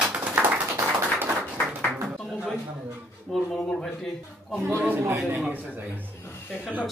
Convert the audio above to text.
মোৰ মৰমৰ ভাইটি কন্দৰ্প কুমাৰ দেৱনাথ, তেখেতক।